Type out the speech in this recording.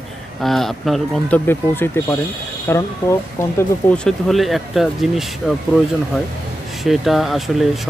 আপনার গন্তব্যে পৌঁছাইতে পারেন। কারণ গন্তব্যে পৌঁছাতে হলে একটা জিনিস প্রয়োজন হয়, সেটা আসলে।